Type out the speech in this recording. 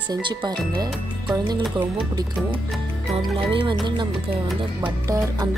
செஞ்சு பாருங்கள், குழந்தைங்களுக்கு ரொம்ப பிடிக்கும். நார்மலாகவே வந்து நமக்கு வந்து பட்டர் அந்த